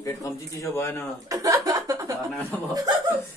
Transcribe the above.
पेट कम्ती चिसो भएन।